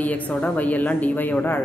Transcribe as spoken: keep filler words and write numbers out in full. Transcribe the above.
டிஎக்ஸோட, Y எல்லாம் டிஒய்யோட.